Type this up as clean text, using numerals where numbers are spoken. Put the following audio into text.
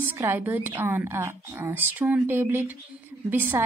Inscribed on a stone tablet.